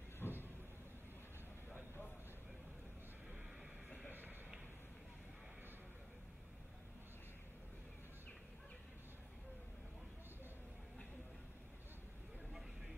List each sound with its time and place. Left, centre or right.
0.2 s vehicle: left